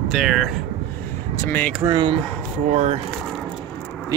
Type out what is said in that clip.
There to make room for the